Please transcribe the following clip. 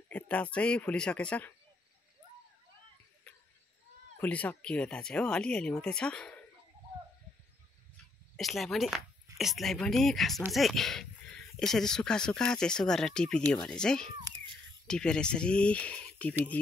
यता चाहिँ फुलिसकेछ, फुलिसकियो यता चाहिँ हो, अलिअलि मात्रै छ। यसलाई पनि खासमा चाहिँ यसरी सुक्खा सुक्खा चाहिँ यसो गरेर टिपिदियो भने चाहिँ, टिपेर यसरी टिपिदियो।